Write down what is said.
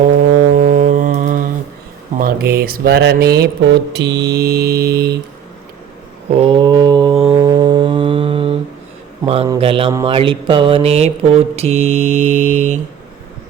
ஓம் மகேஸ்வரனே போற்றி. ஓம் மங்களம் அளிப்பவனே போற்றி.